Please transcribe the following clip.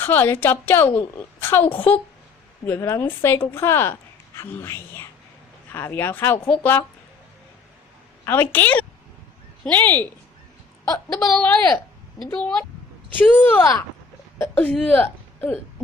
ข้าจะจับเจ้าเข้าคุกด้วยพลังพิเศษของข้าทำไมอ่ะ ข้าไม่ยอมเข้าคุกหรอก เอาไปกิน นี่ เออนี่มันอะไรอ่ะเดี๋ยวดูนะเชื่อ เออเออ